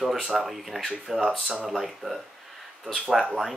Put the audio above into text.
Filter so that way you can actually fill out some of like those flat lines.